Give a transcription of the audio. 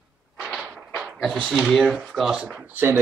As we see here, of course, the same.